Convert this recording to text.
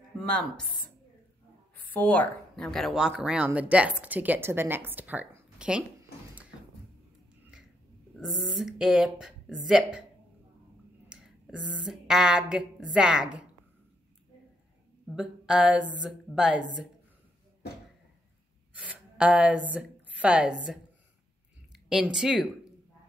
Mumps. 4. Now I've got to walk around the desk to get to the next part, okay? Z, ip, zip. Z, ag, zag. B, uzz, buzz. F, uzz, fuzz. Into.